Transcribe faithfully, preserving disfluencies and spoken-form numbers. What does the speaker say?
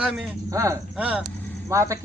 आम्ही. हा. हा. मग आता.